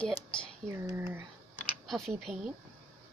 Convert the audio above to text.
Get your puffy paint.